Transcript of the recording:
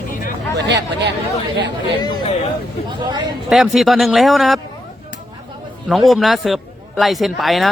เปิดแหกเปิดแหกเปิดแหกเปิดแหก แต้ม4-1แล้วนะครับ น้องอุ้มนะเสิร์ฟไล่เส้นไปนะ